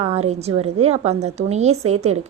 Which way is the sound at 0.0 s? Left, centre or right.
Right.